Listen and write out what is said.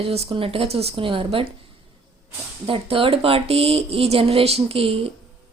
చూసుకున్నట్టుగా చూసుకునేవారు. But that third party ఈ జనరేషన్కి.